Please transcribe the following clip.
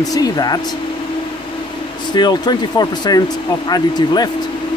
See that still 24% of additive left.